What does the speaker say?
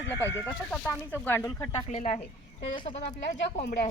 पाहिजे. तसंच आता आम्ही जो गांडूळ खत टाकलेला आहे त्याच्यासोबत आपल्या ज्या कोंबड्या आहेत.